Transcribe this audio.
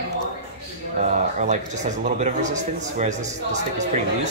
Or like just has a little bit of resistance, whereas the stick is pretty loose.